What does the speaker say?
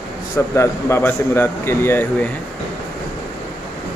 सब बाबा से मुराद के लिए आए हुए हैं।